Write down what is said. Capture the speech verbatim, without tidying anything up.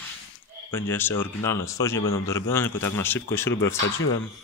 Będzie jeszcze oryginalne sworznie, będą dorobione, tylko tak na szybko śrubę wsadziłem.